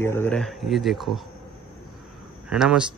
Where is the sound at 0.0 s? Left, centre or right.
Centre.